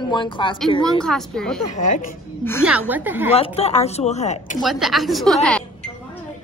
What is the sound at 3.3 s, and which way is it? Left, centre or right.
Speech, centre.